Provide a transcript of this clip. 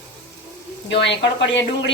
જો અહીંયા કડકડિયા ડુંગળી.